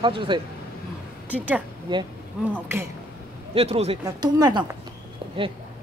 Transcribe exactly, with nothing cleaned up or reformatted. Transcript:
사주세요. 진짜? 예. 응, 오케이. 예, 들어오세요. 나 돈 많아. 예.